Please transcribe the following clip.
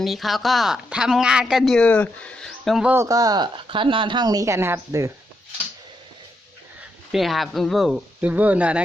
นี่เขาก็ทำงานกันอยู่ ลุงโบก็เขานอนห้องนี้กันครับดู นี่ครับลุงโบนอน